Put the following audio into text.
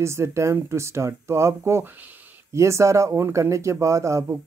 Is the time to start. तो आपको ये सारा ऑन करने के बाद आपको।